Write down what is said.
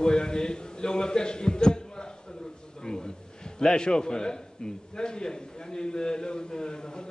يعني لو ما كانش إنتاج ما راح تقدروا تصدروا. لا شوف. ثانيا يعني لو.